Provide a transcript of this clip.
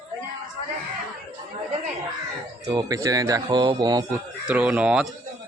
তো পেছনে দেখো ব্রহ্মপুত্র নদ।